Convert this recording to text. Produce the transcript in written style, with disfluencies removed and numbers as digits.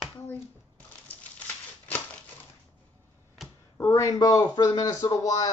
Rainbow for the Minnesota Wild.